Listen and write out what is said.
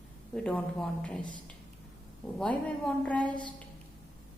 We don't want rest. Why we want rest?